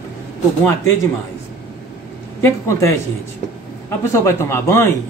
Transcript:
Ficou bom até demais. O que é que acontece, gente? A pessoa vai tomar banho.